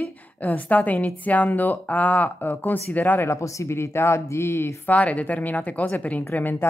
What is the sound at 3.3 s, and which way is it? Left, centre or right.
Speech, left.